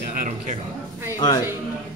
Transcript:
I don't care. All right.